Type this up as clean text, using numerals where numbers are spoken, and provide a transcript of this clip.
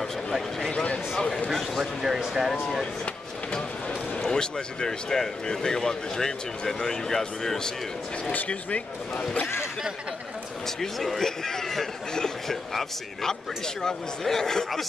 Like anything that's reached legendary status yet? Well, which legendary status? I mean, the thing about the Dream Team is that none of you guys were there to see it. Excuse me? Excuse me? I've seen it. I'm pretty sure I was there. I've